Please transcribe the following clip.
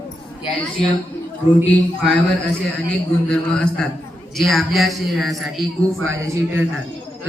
Calcium, protein, fibre असे अनेक गुणधर्म असतात, जे आपल्या शरीरासाठी खूप फायदेशीर ठरतात.